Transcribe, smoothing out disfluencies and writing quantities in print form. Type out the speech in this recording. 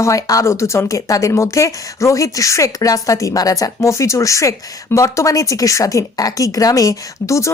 হয় আরও দুজনকে। তাদের মধ্যে রোহিত শেখ রাস্তাতেই মারা যান। মফিজুল শেখ বর্তমানে চিকিৎসাধীন। একই গ্রামে দুজন।